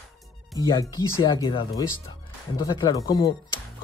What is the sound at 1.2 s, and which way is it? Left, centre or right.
Speech, centre.